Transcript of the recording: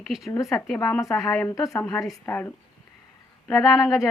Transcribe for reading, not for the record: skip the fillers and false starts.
శ్రీకృష్ణుడు సత్యభామ సహాయంతో సంహరిస్తాడు. ప్రధానంగా.